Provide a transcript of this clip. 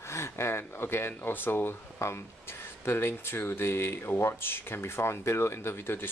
And again, also the link to the watch can be found below in the video